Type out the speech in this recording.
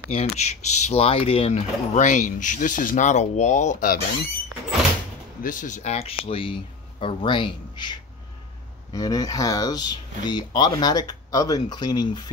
Inch slide-in range. This is not a wall oven. This is actually a range. And it has the automatic oven cleaning.